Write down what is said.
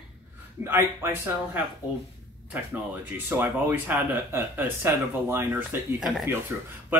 I still have old technology, so I've always had a set of aligners that you can feel through. But